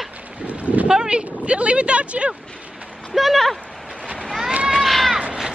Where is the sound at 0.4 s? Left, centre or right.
Right.